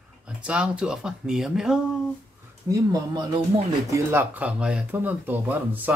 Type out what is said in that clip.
A chang chu a va hniam e aw, hniam mah mah lo maw le tih a lak kha a ngai a, thunawn tawp a rawn sang.